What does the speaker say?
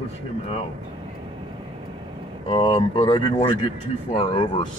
Push him out. But I didn't want to get too far over.